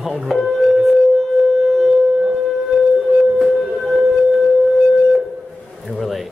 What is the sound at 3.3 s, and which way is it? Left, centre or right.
Music, centre.